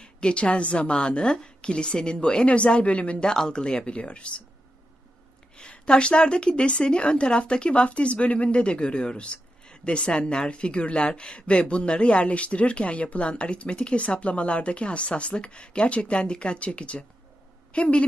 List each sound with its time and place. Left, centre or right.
0.0 s a woman's voice: left
3.2 s a woman's voice: centre
5.6 s a woman's voice: left